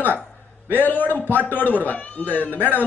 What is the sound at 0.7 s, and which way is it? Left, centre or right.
A man's voice, left.